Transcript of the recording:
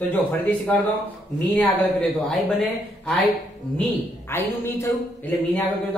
તો જો ફરીથી શીખવાડતો, મી ને આગળ કરીએ તો આઈ બને, આઈ મી, આઈ નું મી થયું એટલે મી ને આગળ કરીએ તો.